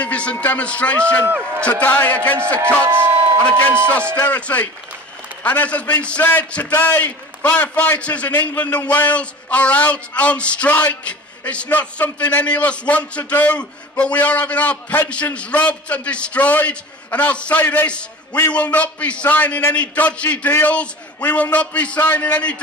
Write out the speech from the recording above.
Magnificent demonstration today against the cuts and against austerity. And as has been said today, firefighters in England and Wales are out on strike. It's not something any of us want to do, but we are having our pensions robbed and destroyed. And I'll say this, we will not be signing any dodgy deals. We will not be signing any